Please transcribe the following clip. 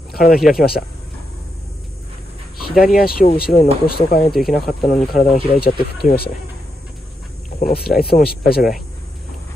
体開きました。左足を後ろに残しとかないといけなかったのに、体が開いちゃって吹っ飛びましたね。このスライスも失敗したくない。